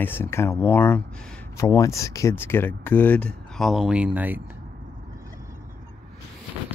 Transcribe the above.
Nice and kind of warm. For once, kids get a good Halloween night.